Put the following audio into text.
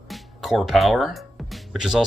Core Power, which is also